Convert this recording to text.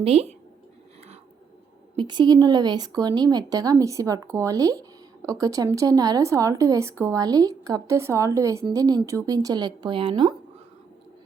Mixie గిన్నెలో వేసుకొని మెత్తగా మిక్సీ పట్టుకోవాలి. ఒక చెంచాన్నర సాల్ట్ వేసుకోవాలి. కాకపోతే సాల్ట్ వేసింది నేను చూపించలేకపోయాను.